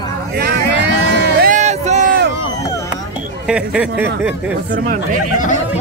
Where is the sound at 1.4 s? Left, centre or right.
Right.